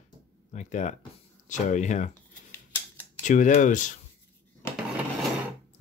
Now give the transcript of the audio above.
Like that. So you have two of those.